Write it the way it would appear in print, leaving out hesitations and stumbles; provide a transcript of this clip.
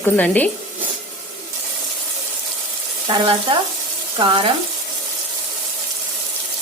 ఉందండి. తర్వాత కారం.